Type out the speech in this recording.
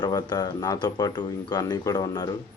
తర్వాత నాతో పాటు ఇంకో అన్నయ్య కూడా ఉన్నారు.